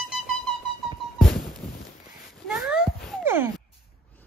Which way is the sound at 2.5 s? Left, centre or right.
Centre.